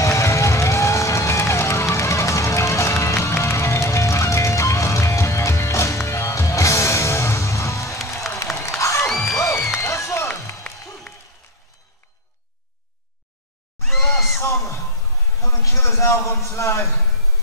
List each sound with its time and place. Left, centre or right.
0.0 s music: left
8.6 s crowd: left
9.8 s music: left
13.8 s a sound: centre
14.4 s music: left
15.4 s a sound: left